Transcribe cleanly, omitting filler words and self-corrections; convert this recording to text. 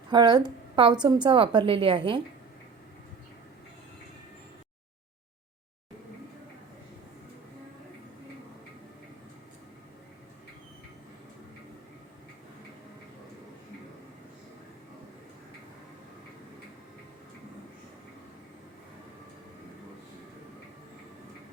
हळद पाव चमचा वापरलेली आहे.